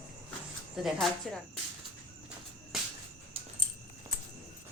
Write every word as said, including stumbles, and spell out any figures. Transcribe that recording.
তো দেখা হচ্ছে রান্না।